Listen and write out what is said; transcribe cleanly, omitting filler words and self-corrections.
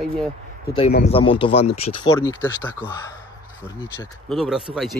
Fajnie. Tutaj mam zamontowany przetwornik też tak o, przetworniczek. No dobra, słuchajcie,